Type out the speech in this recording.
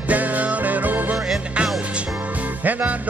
Down and over and out. And I